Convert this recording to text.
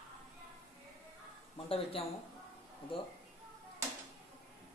మంట పెట్టాము. అదో.